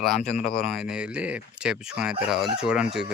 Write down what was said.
రామచంద్రపురం అయినా వెళ్ళి చేపించుకొని అయితే రావాలి. చూడండి.